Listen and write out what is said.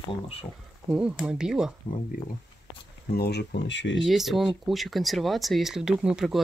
Он нашел. О, мобила. Мобила. Ножик он еще есть. Есть вон куча консервации, если вдруг мы проголодаемся.